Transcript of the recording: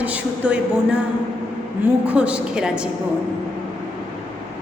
সুতোয় বোনা মুখোশ ঘেরা জীবন।